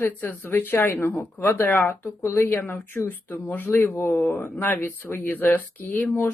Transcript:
Це звичайного квадрату. Коли я навчусь, то, можливо, навіть свої зразки можна.